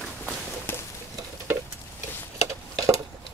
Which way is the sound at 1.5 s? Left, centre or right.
Right.